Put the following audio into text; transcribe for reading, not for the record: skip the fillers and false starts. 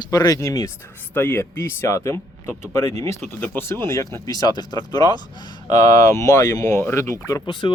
Передній міст стає 50-м, тобто передній міст тут іде посилений, як на 50-х тракторах. Маємо редуктор посилений.